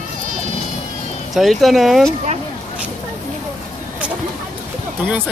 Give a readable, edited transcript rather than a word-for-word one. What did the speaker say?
자, 일단은 동영상.